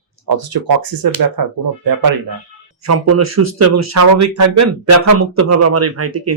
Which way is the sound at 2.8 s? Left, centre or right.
Right.